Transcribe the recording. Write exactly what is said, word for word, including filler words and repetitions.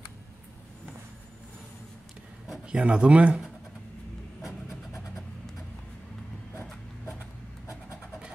Για να δούμε.